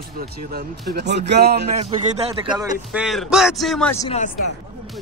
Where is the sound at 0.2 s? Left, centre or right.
Right.